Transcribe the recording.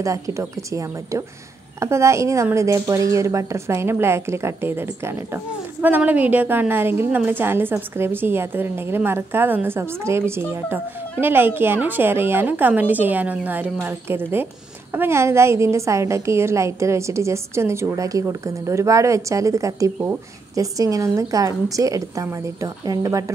ഇതാക്കിയിട്ടൊക്കെ ചെയ്യാൻ പറ്റും. അപ്പോൾ അതാ ഇനി നമ്മൾ ഇതേപോലെ ഈ ഒരു ബട്ടർഫ്ലൈനെ ബ്ലാക്കിൽ കട്ട് ചെയ്തെടുക്കുകയാണ് കേട്ടോ. അപ്പോൾ നമ്മൾ വീഡിയോ കാണുന്ന ആരെങ്കിലും നമ്മുടെ ചാനൽ സബ്സ്ക്രൈബ് ചെയ്യാത്തവരുണ്ടെങ്കിൽ മറക്കാതെ ഒന്ന് സബ്സ്ക്രൈബ് ചെയ്യുക കേട്ടോ. പിന്നെ ലൈക്ക് ചെയ്യാനും ഷെയർ ചെയ്യാനും കമൻറ്റ് ചെയ്യാനൊന്നും ആരും മറക്കരുത്. അപ്പോൾ ഞാനിതാ ഇതിന്റെ സൈഡൊക്കെ ഈ ഒരു ലൈറ്റർ വെച്ചിട്ട് ജസ്റ്റ് ഒന്ന് ചൂടാക്കി കൊടുക്കുന്നുണ്ട്. ഒരുപാട് വെച്ചാൽ ഇത് കത്തിപ്പോവും. ജസ്റ്റ് ഇങ്ങനെ ഒന്ന് കാണിച്ച് എടുത്താൽ മതി കേട്ടോ. രണ്ട് ബട്ടർ.